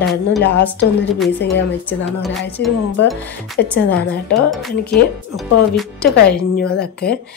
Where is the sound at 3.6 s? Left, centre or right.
Left.